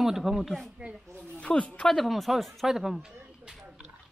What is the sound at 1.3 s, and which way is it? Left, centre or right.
Speech, centre.